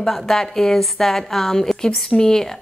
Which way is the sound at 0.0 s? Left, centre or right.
Centre.